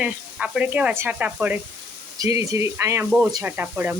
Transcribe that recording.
આપણે કેવા છાંટા પડે જીરી જીરી, અહીંયા બહુ છાંટા પડે.